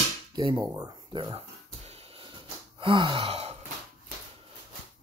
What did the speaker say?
Game over there.